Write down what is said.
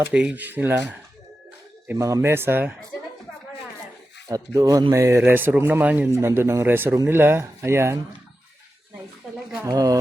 Cottage nila. May mga mesa. At doon may restroom naman, yun, nandun ang restroom nila. Ayan. Nice talaga. Oo.